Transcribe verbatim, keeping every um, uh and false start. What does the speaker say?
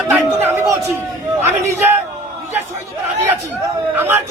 দায়িত্ব নিয়ে আমি বলছি, আমি নিজে নিজে শহীদ হতে রাজি আছি। আমার।